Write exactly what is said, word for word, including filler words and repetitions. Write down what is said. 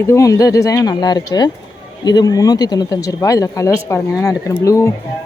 இதுவும் இந்த டிசைனும் நல்லா இருக்குது. இது முந்நூற்றி தொண்ணூத்தஞ்சு ரூபாய். இதில் கலர்ஸ் பாருங்கள் என்னென்ன இருக்குன்னு. ப்ளூ.